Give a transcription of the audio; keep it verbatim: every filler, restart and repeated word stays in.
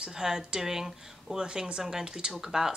Of her doing all the things I'm going to be talking about.